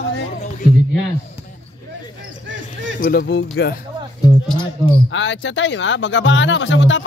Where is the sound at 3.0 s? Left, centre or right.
Left.